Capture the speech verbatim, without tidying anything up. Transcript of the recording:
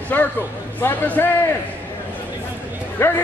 Circle. Slap his hands. There it